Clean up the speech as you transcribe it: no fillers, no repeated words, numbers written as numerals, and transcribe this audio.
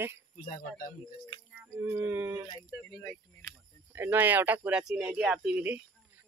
पूजा गर्दा पनि हुन्छ यस्तो। नयाँ एउटा कुरा चिनाइदियो अब तिमीले।